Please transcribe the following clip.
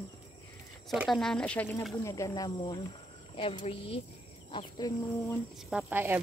So, tanan na siya ginabunyagan namon every afternoon. Si Papa every